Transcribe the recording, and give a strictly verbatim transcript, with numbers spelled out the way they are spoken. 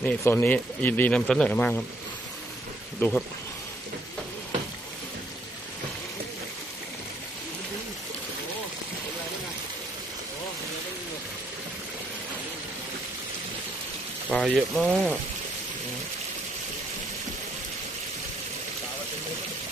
นี่โซนนี้ยินดีนำเสนอมากครับ ดูครับ ปลาเยอะมาก